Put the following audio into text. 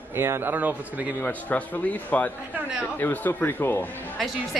And I don't know if it's going to give me much stress relief, but I don't know. It was still pretty cool. As you say.